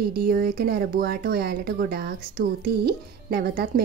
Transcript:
Video එක නැරඹුවාට ඔයාලට ගොඩාක් ස්තුතියි. නැවතත්.